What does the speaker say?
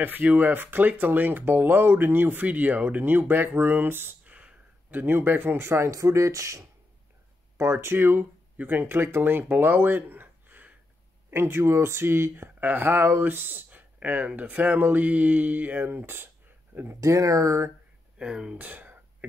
If you have clicked the link below the new video, the new Backrooms find footage, part 2, you can click the link below it and you will see a house and a family and a dinner and a